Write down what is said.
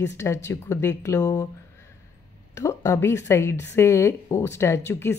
Statue को देख लो। तो अभी साइड से वो स्टैचू की।